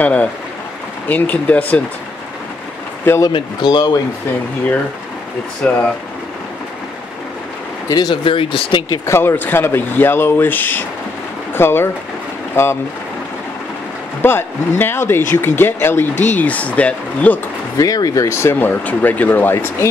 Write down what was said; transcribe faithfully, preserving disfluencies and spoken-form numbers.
Kind of incandescent filament glowing thing here. It's uh, it is a very distinctive color. It's kind of a yellowish color. Um, but nowadays you can get L E Ds that look very, very similar to regular lights.